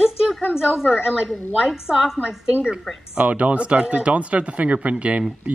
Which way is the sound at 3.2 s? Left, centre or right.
Right.